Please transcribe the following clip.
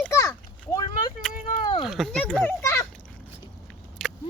꿀맛입니다. 이제 그러니까.